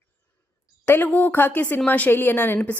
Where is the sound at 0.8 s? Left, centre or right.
Left.